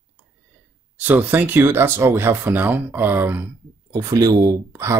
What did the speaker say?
So thank you. That's all we have for now. Hopefully we'll have